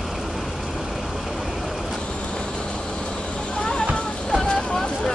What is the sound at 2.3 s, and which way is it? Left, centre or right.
Vehicle, left.